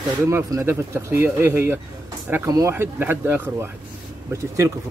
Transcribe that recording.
استخدمها في النظافة الشخصية. إيه هي؟ رقم واحد لحد آخر واحد. بس اشتركوا في.